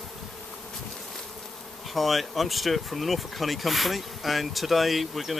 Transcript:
Hi, I'm Stuart from the Norfolk Honey Company, and today we're going